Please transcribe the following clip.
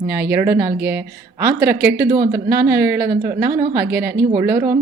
ಎರಡು ನಾಲ್ಗೆ, ಆ ಥರ ಕೆಟ್ಟದು ಅಂತ ನಾನು ಹೇಳೋದಂತ. ನಾನು ಹಾಗೇನೆ, ನೀವು ಒಳ್ಳೆಯವರು.